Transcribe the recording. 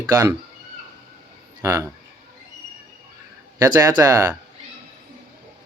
कान. हां, ह्याचा.